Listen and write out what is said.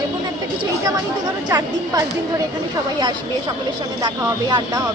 কোনো একটা কিছু, এইটা মানে তো ধরো 4 দিন 5 দিন ধরে এখানে সবাই আসবে, সকলের সঙ্গে দেখা হবে, আড্ডা হবে।